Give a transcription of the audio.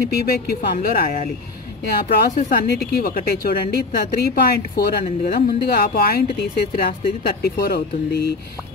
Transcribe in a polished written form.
P by Q ఫామ్లో రాయాలి. Process అన్నిటికీ ఒకటే చూడండి. 3.4 అని ఉంది కదా, ముందుగా ఆ పాయింట్ తీసేసి రాస్తే ఇది 34 అవుతుంది.